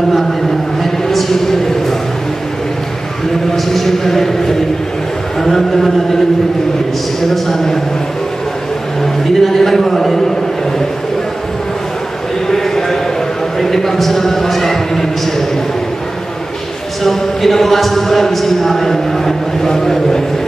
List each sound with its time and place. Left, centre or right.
1.0 s a sound: centre
3.5 s a man's voice: centre
7.4 s speech: centre
9.3 s a man's voice: centre
12.4 s a sound: centre
17.0 s speech: centre